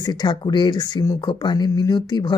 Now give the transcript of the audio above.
ঠাকুরের শ্রীমুখপানে মিনতি।